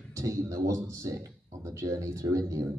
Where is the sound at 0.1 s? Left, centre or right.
Right.